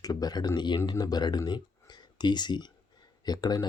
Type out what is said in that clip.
బెరడుని, ఎండిన బెరడుని తీసి ఎక్కడైనా.